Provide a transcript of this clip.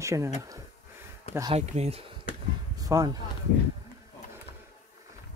The hike been fun.